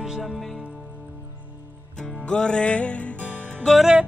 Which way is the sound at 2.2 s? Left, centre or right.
Left.